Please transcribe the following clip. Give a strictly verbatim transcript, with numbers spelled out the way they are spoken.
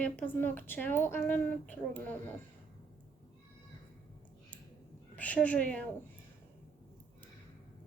Paznokcie, ale no trudno, no. Przeżyję.